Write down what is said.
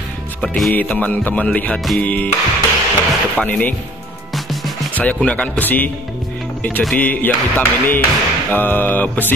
Seperti teman-teman lihat di depan ini, saya gunakan besi. Jadi yang hitam ini besi.